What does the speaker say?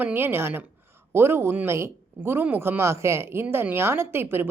ஞானம். ஒரு உண்மை குருமுகமாக இந்த ஞானத்தை.